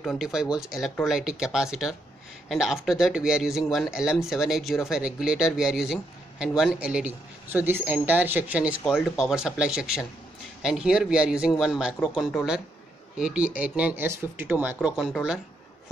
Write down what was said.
25 volts electrolytic capacitor, and after that we are using one LM7805 regulator we are using, and one LED. So this entire section is called power supply section. And here we are using one microcontroller, AT89S52 microcontroller,